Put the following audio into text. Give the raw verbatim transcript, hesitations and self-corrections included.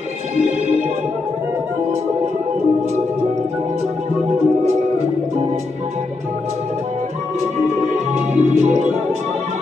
(no speech)